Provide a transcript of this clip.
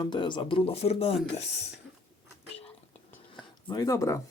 Fernandeza, Bruno Fernandes. No i dobra.